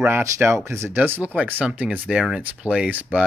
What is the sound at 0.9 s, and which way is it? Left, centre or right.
Speech, right.